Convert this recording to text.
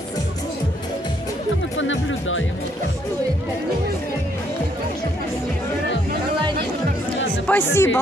А ми понаблюдаємо. Спасибо.